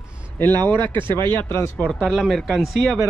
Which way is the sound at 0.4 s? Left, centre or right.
Left.